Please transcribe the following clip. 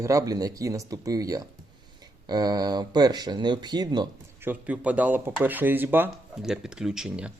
Граблі, на які наступив я. Перше, необхідно, щоб співпадала, по-перше, різьба для підключення.